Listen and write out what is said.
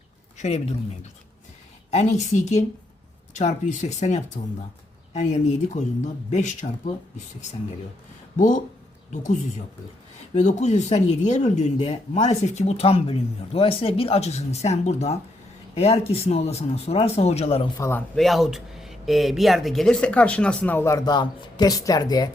Şöyle bir durum mevcut. N-2 çarpı 180 yaptığında, n yerine 7 koyduğunda 5 çarpı 180 geliyor. Bu 900 yapıyor. Ve 900 sen 7'ye böldüğünde maalesef ki bu tam bölünmüyor. Dolayısıyla bir açısını sen burada eğer ki sınavda sana sorarsa hocaların falan veyahut bir yerde gelirse karşına sınavlarda, testlerde.